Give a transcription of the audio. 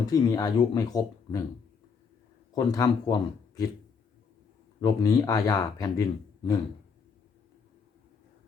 ที่มีอายุไม่ครบ1คนทำความผิด หลบหนีอาญาแผ่นดิน1